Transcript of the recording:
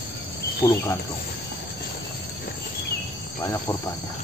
Pulung Gantong. Banyak korbannya.